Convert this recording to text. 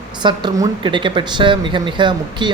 சற்று முன் கிடைக்கப்பெற்ற மிக மிக முக்கிய.